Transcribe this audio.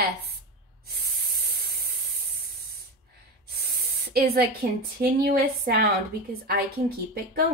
S. S is a continuous sound because I can keep it going.